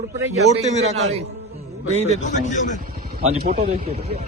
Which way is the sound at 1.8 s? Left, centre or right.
Centre.